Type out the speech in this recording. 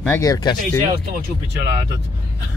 Megérkeztünk. Ide is elhoztam a Csupi családot.